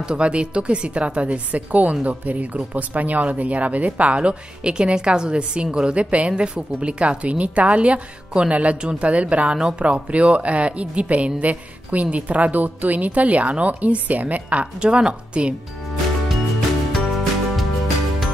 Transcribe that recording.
Va detto che si tratta del secondo per il gruppo spagnolo degli Jarabe de Palo e che nel caso del singolo Depende fu pubblicato in Italia con l'aggiunta del brano proprio Dipende, quindi tradotto in italiano insieme a Jovanotti.